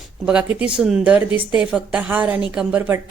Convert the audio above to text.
बघा किती सुंदर दिसते, फक्त हार आणि कंबरपट्टा.